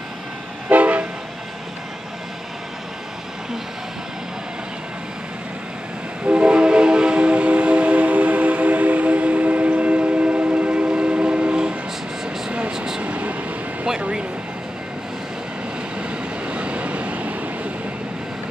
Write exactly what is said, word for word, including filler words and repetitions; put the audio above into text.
Six nine six Point Arena.